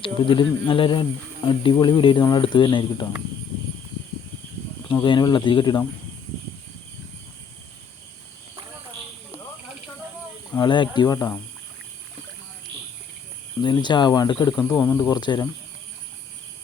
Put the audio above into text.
അപ്പോൾ ഇതിലും നല്ലൊരു അടിപൊളി വീഡിയോ ആയിട്ട് നമ്മൾ അടുത്ത് വരുന്നതായിരിക്കും കേട്ടോ. നമുക്കതിനെ വെള്ളത്തിൽ കെട്ടിടാം. ആളെ ആക്റ്റീവാട്ടാ. എന്തായാലും ചാവാണ്ട് കിടക്കാൻ തോന്നുന്നുണ്ട് കുറച്ച് നേരം.